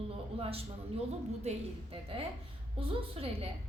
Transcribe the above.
Ulaşmanın yolu bu değil dedi. Uzun süreli.